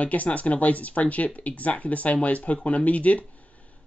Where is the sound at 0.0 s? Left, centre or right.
Left.